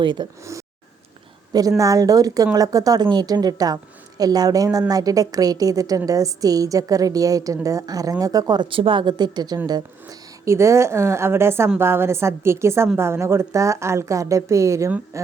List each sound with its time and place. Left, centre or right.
0.0 s speech: right
1.8 s a woman's voice: right
10.4 s speech: right